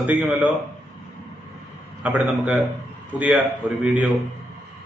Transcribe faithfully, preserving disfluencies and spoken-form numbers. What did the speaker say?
ശ്രദ്ധിക്കുമല്ലോ. അപ്പോൾ നമുക്ക് പുതിയ ഒരു വീഡിയോ.